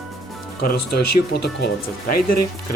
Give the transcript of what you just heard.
Користувачі протоколу — це трейдери,